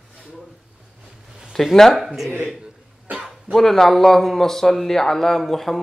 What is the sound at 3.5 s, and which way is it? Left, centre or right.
Speech, centre.